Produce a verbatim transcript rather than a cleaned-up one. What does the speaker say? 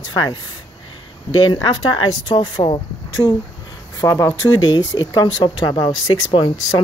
five. Then after I store for two for about two days, it comes up to about six point something.